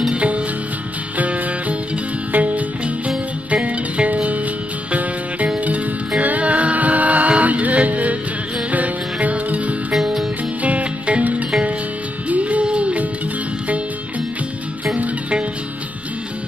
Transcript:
Yeah.